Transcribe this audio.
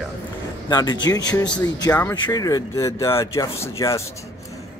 Now, did you choose the geometry, or did Jeff suggest?